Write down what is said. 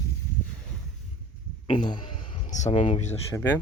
No, samo mówi za siebie.